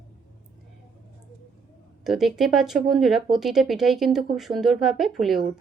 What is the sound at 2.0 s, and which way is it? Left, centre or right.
Speech, centre.